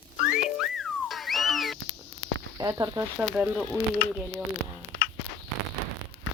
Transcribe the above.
Evet arkadaşlar, ben bir uyuyayım, geliyorum ya.